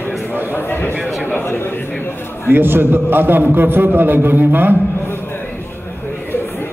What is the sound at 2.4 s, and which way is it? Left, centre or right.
A man's voice, right.